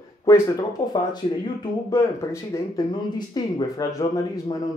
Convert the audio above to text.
Questo è troppo facile, YouTube, Presidente, non distingue fra giornalismo e non